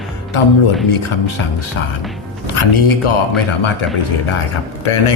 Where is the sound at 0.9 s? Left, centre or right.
Left.